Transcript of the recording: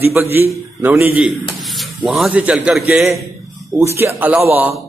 दीपक जी, नवनीत जी, वहां से चल कर के उसके अलावा।